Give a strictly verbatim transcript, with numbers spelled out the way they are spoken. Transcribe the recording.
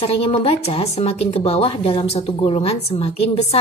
Caranya membaca, semakin ke bawah dalam satu golongan semakin besar.